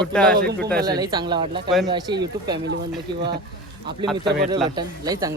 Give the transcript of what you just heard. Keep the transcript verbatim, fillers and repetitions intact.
तुला बघून पण मला लई चांगला वाटला, कारण का अशी युट्यूब फॅमिली मधनं किंवा आपले मित्र भेटला. भेटन लई चांगला.